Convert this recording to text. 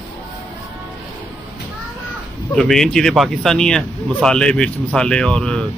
जो मेन चीज़ें पाकिस्तानी हैं, मसाले, मिर्च मसाले और।